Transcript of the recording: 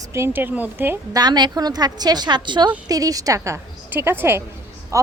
প্রিন্টের মধ্যে দাম এখনো থাকছে 730 টাকা, ঠিক আছে?